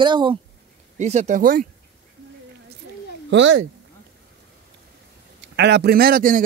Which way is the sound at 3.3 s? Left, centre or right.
Right.